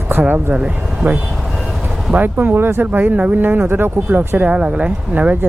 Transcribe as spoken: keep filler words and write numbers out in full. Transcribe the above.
खराब झालं आहे बाईक. बाईक पण बोलत असेल भाई, नवीन नवीन होतं तर खूप लक्ष द्यायला लागलं आहे नव्या.